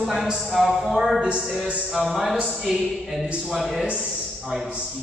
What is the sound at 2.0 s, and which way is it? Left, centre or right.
A man's voice, centre.